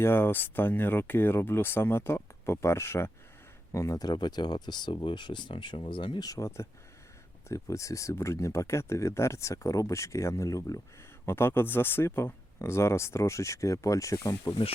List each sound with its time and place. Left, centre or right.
0.0 s speech: left
6.2 s speech: left
11.3 s speech: left